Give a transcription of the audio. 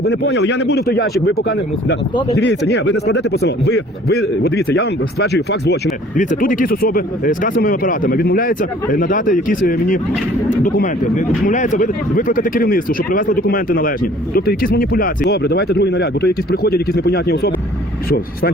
Ви не поняли, я не буду в той ящик, ви поки не. Да. Дивіться, ні, ви не складете постанову. Ви, от дивіться, я вам стверджую факт злочину. Дивіться, тут якісь особи з касовими апаратами відмовляються надати якісь мені документи. Відмовляються викликати керівництво, щоб привезли документи належні. Тобто якісь маніпуляції. Добре, давайте другий наряд, бо то якісь приходять, якісь непонятні особи. Що, стань.